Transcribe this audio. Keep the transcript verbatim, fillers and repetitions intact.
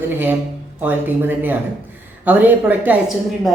Hair oil team തന്നെയാണ്. അവർ product അയച്ചു തന്നിട്ടുണ്ടായിരുന്നു.